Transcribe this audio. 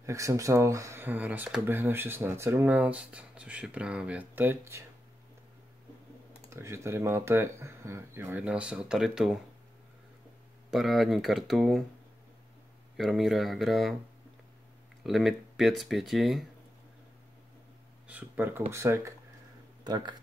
Jak jsem psal, raz proběhne v 16:17, což je právě teď. Takže tady máte, jo, jedná se o tady tu parádní kartu Jaromíra Jágra, limit 5 z 5, super kousek. Tak.